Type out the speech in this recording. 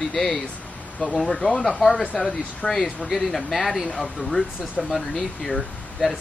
Days. But when we're going to harvest out of these trays, we're getting a matting of the root system underneath here that is